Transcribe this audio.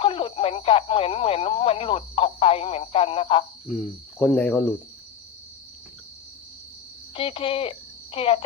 ก็หลุดเหมือนกันเหมือนมันหลุดออกไปเหมือนกันนะคะ คนไหนเขาหลุด ที่อาจ